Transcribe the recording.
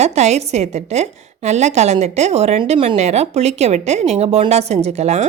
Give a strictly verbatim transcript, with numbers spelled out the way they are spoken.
தயிர் சேர்த்துட்டு நல்லா கலந்துட்டு ஒரு ரெண்டு மணி நேரம் புளிக்க விட்டு நீங்கள் போண்டா செஞ்சுக்கலாம்.